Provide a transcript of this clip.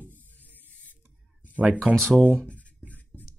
like console.